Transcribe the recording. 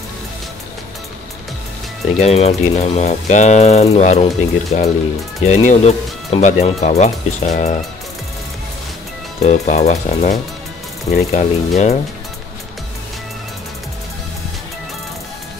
Sehingga memang dinamakan warung pinggir kali. Ya, ini untuk tempat yang bawah bisa ke bawah sana. Ini kalinya.